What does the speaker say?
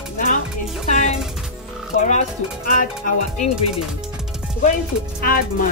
Now it's time for us to add our ingredients. I'm going to add my